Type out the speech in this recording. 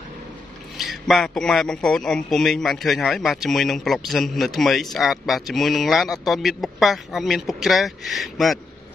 បាទពុកម៉ែបងប្អូនអ៊ំពូមីងបានឃើញហើយបាទជាមួយនឹងប្លុកម៉ាស៊ីននៅថ្មីស្អាតបាទជាមួយនឹងឡានអត់ទាន់មានបុកប៉ះអត់មានពុកច្រេះបាទ។